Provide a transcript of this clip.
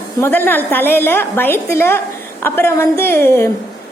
முதல் நாள் தலையில, வயிற்றுல, அப்புறம் வந்து.